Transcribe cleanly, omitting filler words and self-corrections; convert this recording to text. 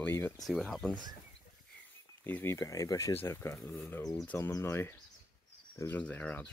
Leave it, see what happens. These wee berry bushes have got loads on them now. Those ones there are